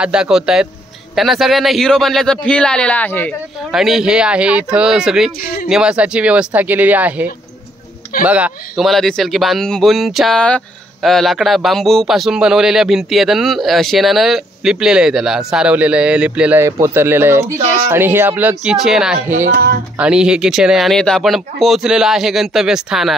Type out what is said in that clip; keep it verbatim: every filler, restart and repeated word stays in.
हात दाखवतायत. त्यांना सगळ्यांना हिरो बनल्याचा फील आलेला आहे. आणि हे आहे इथं सगळी निवासाची व्यवस्था केलेली आहे. बघा, तुम्हाला दिसेल की बांबूंच्या अ, लाकडा बांबू पासून बनवलेल्या भिंती आहेत आणि अ, शेणानं लिपलेलं आहे, त्याला सारवलेलं आहे, लिपलेलं आहे, पोतरलेलं आहे. आणि हे आपलं किचन आहे आणि हे किचन आहे आणि इथं आपण पोहोचलेलो आहे गंतव्य स्थानात.